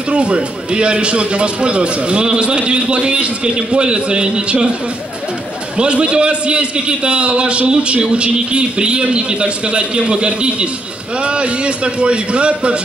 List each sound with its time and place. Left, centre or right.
0.1 s a man's voice: right
5.8 s a man's voice: right